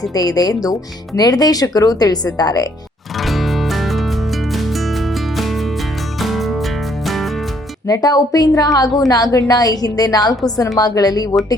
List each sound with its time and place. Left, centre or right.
0.1 s a woman's voice: left
3.2 s music: centre
7.9 s a woman's voice: left